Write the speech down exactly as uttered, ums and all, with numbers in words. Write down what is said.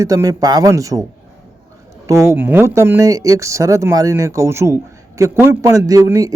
તમે પાવન છો. તો હું તમને એક શરત મારીને કહું છું કે કોઈ પણ દેવની.